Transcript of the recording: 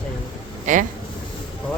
હે?